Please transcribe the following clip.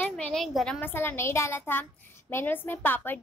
मैंने गरम मसाला नहीं डाला था, मैंने उसमें पापड़।